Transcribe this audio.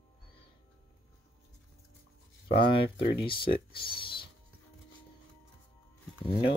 536. No.